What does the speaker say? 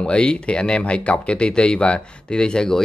Ý thì anh em hãy cọc cho TT và TT sẽ gửi.